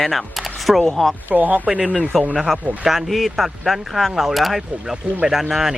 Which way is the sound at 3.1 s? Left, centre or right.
Centre.